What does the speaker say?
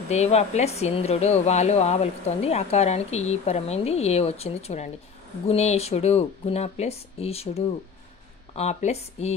దేవ ప్లస్ ఇంద్రుడు, వాళ్ళు ఆ పలుకుతుంది, ఆకారానికి ఈ పరమైంది, ఏ వచ్చింది చూడండి. గుణేశుడు, గుణ ప్లస్ ఈశుడు, ఆ ప్లస్ ఈ.